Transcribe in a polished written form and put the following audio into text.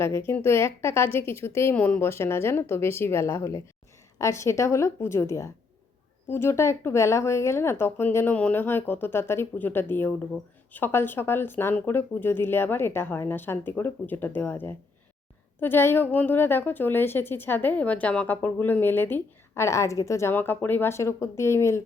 লাগে, কিন্তু একটা কাজে কিছুতেই মন বসে না জানো তো বেশি বেলা হলে, আর সেটা হলো পুজো দেওয়া। পুজোটা একটু বেলা হয়ে গেলে না তখন যেন মনে হয় কত তাড়াতাড়ি পুজোটা দিয়ে উঠবো। সকাল সকাল স্নান করে পুজো দিলে আবার এটা হয় না, শান্তি করে পুজোটা দেওয়া যায়। তো যাই হোক বন্ধুরা, দেখো চলে এসেছি ছাদে, এবার জামা কাপড়গুলো মেলে দিই। আর আজকে তো জামা কাপড় এই বাঁশের উপর দিয়েই মেলতে।